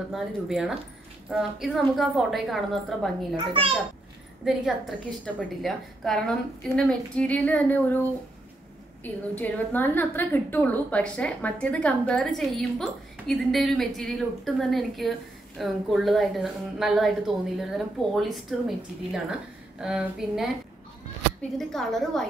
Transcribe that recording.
4 രൂപയാണ്. ഇത് നമുക്ക് ആ ഫോട്ടോയിൽ കാണുന്ന അത്ര ഭംഗിയില്ല കേട്ടോ. ഇതെനിക്ക് അത്രയ്ക്ക് ഇഷ്ടപ്പെട്ടില്ല. കാരണം ഇതിന്റെ മെറ്റീരിയൽ തന്നെ ഒരു 274-ന് അത്ര കിട്ടുള്ളൂ. പക്ഷെ മറ്റേത് കമ്പയർ ചെയ്യുമ്പോൾ ഇതിന്റെ ഒരു മെറ്റീരിയൽ ഒട്ടും തന്നെ എനിക്ക് കൊള്ളതായിട്ട് നല്ലതായിട്ട് തോന്നിയില്ല. ഒരു തരം പോളിസ്റ്റർ മെറ്റീരിയലാണ്. പിന്നെ ഇതിന്റെ കളറ്.